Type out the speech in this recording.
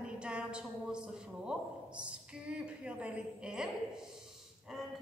Down towards the floor, scoop your belly in and